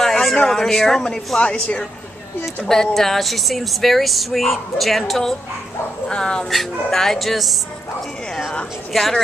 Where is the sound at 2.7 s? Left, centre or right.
Centre.